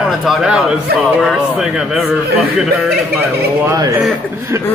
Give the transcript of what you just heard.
I want to talk about That was the worst thing I've ever fucking heard in my life.